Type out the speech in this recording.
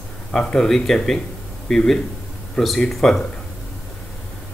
After recapping, we will proceed further.